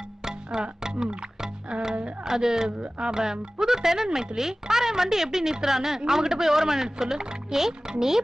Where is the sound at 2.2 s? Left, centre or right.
Centre.